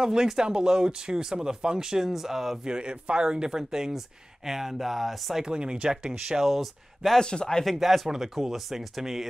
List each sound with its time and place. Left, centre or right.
0.0 s speech: centre
2.6 s speech: right; by 5.4 s centre
5.4 s speech: right
6.2 s speech: centre
7.2 s speech: centre
7.6 s speech: centre